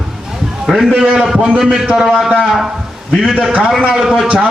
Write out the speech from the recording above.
2019 తర్వాత వివిధ కారణాలతో చాలా.